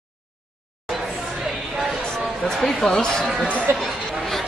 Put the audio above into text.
That's pretty close.